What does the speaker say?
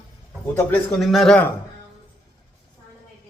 ఊతప్పలు వేసుకొని తిన్నారా?